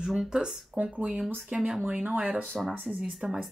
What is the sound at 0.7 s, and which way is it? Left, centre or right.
Speech, right.